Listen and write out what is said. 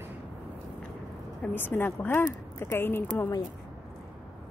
Promise mo na ako ha. Kakainin ko mamaya.